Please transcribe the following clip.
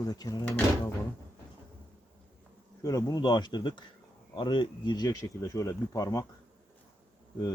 Şöyle kenara hemen şey yapalım. Şöyle bunu da açtırdık. Arı girecek şekilde şöyle bir parmak.